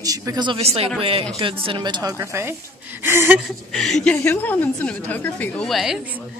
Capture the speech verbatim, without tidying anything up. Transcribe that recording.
Because obviously we're good cinematography. Yeah, you're the one in cinematography always.